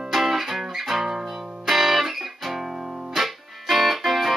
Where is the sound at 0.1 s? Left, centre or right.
Centre.